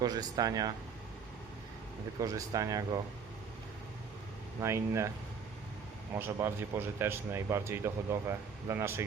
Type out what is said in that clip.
Wykorzystania go na inne, może bardziej pożyteczne i bardziej dochodowe dla naszej.